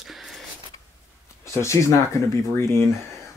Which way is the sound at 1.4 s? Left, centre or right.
Left.